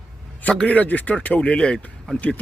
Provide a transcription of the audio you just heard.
सगळी रजिस्टर ठेवलेले आहेत आणि तिथं.